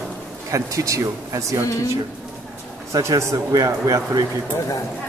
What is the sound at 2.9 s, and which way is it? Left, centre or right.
Speech, right.